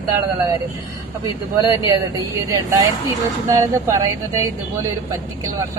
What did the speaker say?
എന്താണെന്നുള്ള കാര്യം. അപ്പൊ ഇതുപോലെ തന്നെയായിരുന്നു ഈ 2024 പറയുന്നത്. ഇതുപോലെ ഒരു പറ്റിക്കൽ വർഷം.